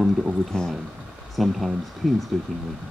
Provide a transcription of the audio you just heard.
Over time, sometimes painstakingly.